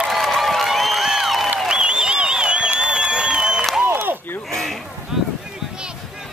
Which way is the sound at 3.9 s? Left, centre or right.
Right.